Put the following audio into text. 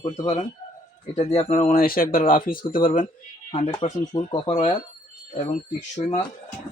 করতে পারেন। এটা দিয়ে আপনারা অনায়াসে একবার রাফ ইউজ করতে পারবেন। 100% ফুল কপার ওয়্যার এবং টিকসই মাল।